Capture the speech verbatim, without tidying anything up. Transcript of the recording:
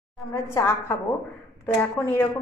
আমরা চা খাবো। তো এখন এরকম।